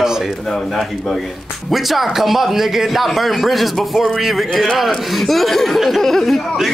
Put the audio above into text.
No, now he bugging. We tryna come up, nigga. Not burn bridges before we even get up.